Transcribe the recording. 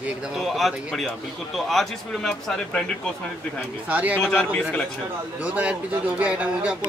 तो आज बढ़िया, बिल्कुल। तो आज इस वीडियो में आप सारे ब्रांडेड कॉस्मेटिक्स दिखाएंगे, सारी 2020 कलेक्शन, 2020 जो भी आइटम होगी आपको।